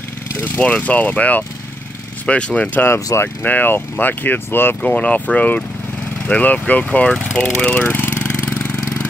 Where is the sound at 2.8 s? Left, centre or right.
Left.